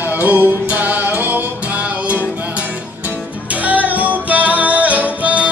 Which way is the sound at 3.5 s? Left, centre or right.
Right.